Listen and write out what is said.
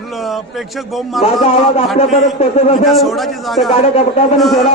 प्रेक्षक बोंब माझा आवाज आपल्यापर्यंत पोहोचत असेल इथे सोडाची जागा तर गाड्या कपाटामध्ये सोडा.